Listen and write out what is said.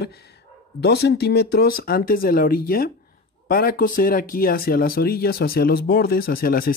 2 centímetros antes de la orilla para coser aquí hacia las orillas o hacia los bordes, hacia las